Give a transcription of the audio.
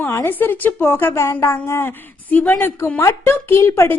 அனுசரிச்சு போக வேண்டாங்க. சிவனுக்கு மட்டும் கீழ்ப்படி.